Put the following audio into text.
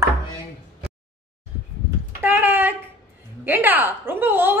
டாடாக். ஏண்டா ரொம்ப ஓவர்.